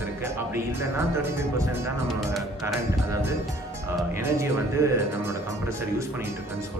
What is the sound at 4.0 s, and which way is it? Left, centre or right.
Speech, centre.